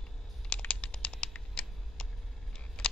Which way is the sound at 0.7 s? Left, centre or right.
Left.